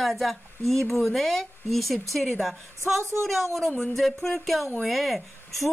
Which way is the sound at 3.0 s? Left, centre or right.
Right.